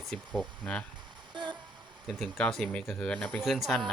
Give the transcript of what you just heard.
76 นะ จนถึง 90 เมกะเฮิรตซ์นะ เป็นคลื่นสั้นนะ